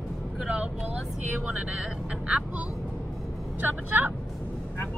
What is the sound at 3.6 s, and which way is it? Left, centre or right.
Speech, right.